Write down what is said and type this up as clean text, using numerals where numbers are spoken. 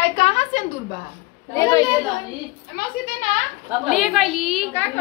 कहाँ सिंदूर बा? ले गइली। मौसी देना। ले गइली। का?